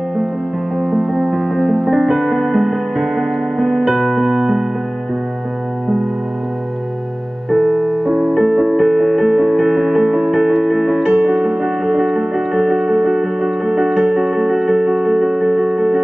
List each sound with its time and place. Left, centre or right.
0.7 s music: centre
7.5 s music: centre
8.5 s music: right
8.7 s music: centre